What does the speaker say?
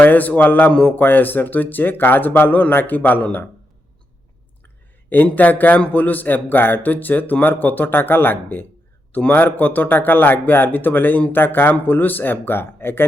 কয়েস ওয়াল্লা মো কয়েস অর্থ হচ্ছে কাজ ভালো নাকি ভালো না। ইনতা কাম পুলুস এবগা অর্থ হচ্ছে তোমার কত টাকা লাগবে। তোমার কত টাকা লাগবে আরবিতে বলে ইনতা কাম পুলুস এবগা। এখানে।